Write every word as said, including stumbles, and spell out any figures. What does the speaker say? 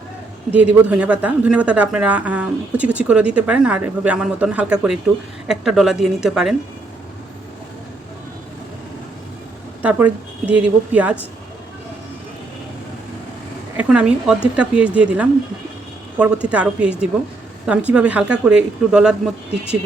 দিয়ে দিব ধনিয়া পাতা। ধনিয়া পাতাটা আপনারা কুচি কুচি করে দিতে পারেন, আর এভাবে আমার মতন হালকা করে একটু একটা ডলা দিয়ে নিতে পারেন। তারপরে দিয়ে দিব পেঁয়াজ। এখন আমি অর্ধেকটা পেঁয়াজ দিয়ে দিলাম, পরবর্তীতে আরও পেঁয়াজ দিব। তো আমি কীভাবে হালকা করে একটু ডলার মতো দিচ্ছি।